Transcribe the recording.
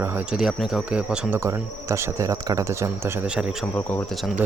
হয়। যদি আপনি কাউকে পছন্দ করেন, তার সাথে রাত কাটাতে চান, তার সাথে শারীরিক সম্পর্ক করতে চান।